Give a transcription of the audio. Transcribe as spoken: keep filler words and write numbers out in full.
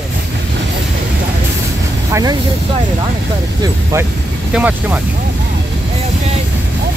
I know you get excited. I'm excited too, but too much, too much. Hey, okay.